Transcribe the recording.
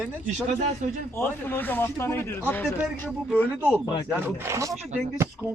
İş kazası hocam. Olsun hocam, hastaneye Şimdi bunu gideriz. at teper gibi bu böyle de olmaz. Yani o tamamen dengesiz.